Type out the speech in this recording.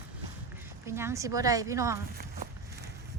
เป็นหยังสิบ่ได้พี่น้อง